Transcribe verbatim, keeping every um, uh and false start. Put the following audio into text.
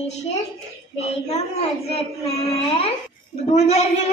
Begum Hazrat Mahal.